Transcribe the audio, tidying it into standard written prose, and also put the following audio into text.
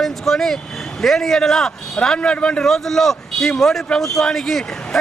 లేని ఎడల రానున్నటువంటి రోజుల్లో ఈ మోడీ ప్రభుత్వానికి.